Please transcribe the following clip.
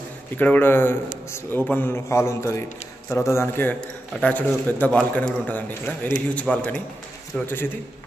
ఇక్కడ కూడా open hall ఉంటుంది. తర్వాత దానికి అటాచ్డ్ పెద్ద బాల్కనీ కూడా ఉంటుందండి. ఇక్కడ very huge balcony. ఇక్కడ వచ్చేసి ఇది.